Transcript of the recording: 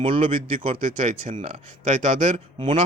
মূল্যবৃদ্ধি করতে চাইছেন না, তাই তাদের মুনাফা।